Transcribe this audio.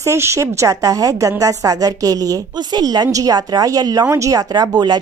से शिप जाता है गंगा सागर के लिए, उसे लंज यात्रा या लॉन्ज यात्रा बोला।